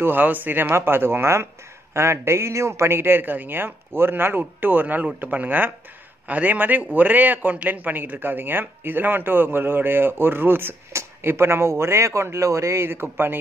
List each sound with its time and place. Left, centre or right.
0.0 s a man's voice: right